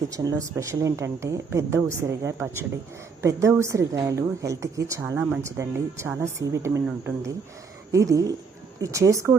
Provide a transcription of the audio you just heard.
కిచెన్లో స్పెషల్ ఏంటంటే పెద్ద ఉసిరికాయ పచ్చడి. పెద్ద ఉసిరికాయలు హెల్త్కి చాలా మంచిదండి. చాలా సి విటమిన్ ఉంటుంది. ఇది చేసుకోవడం.